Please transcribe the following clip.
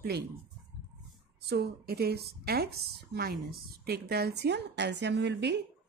Plane. So it is x minus, take the LCM, LCM will be